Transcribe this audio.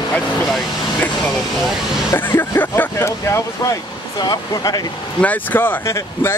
I just feel like that color more. Okay, I was right. So I'm right. Nice car. Nice.